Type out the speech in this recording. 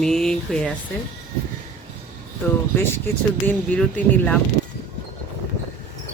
মেঘ হয়ে আছে। তো বেশ কিছুদিন বিরতি নিলাম।